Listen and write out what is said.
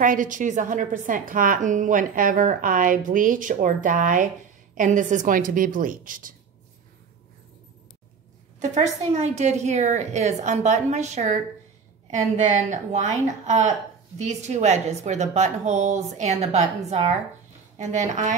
Try to choose 100% cotton whenever I bleach or dye, and this is going to be bleached. The first thing I did here is unbutton my shirt and then line up these two edges where the buttonholes and the buttons are. And then I